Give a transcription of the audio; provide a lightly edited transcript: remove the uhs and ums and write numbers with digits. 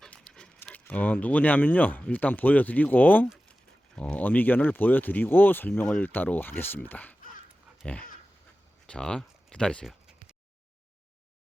누구냐면요, 일단 보여드리고 어미견을 보여드리고 설명을 따로 하겠습니다. 예. 자, 기다리세요.